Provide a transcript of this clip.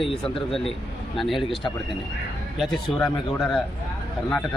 ಈ ಸಂದರ್ಭದಲ್ಲಿ ನಾನು ಹೇಳಿಕ್ಕೆ ಇಷ್ಟಪಡ್ತೇನೆ. ಎಚ್ ಶಿವರಾಮೇಗೌಡರ ಕರ್ನಾಟಕ.